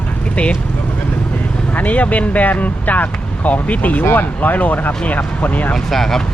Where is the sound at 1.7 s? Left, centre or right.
Left.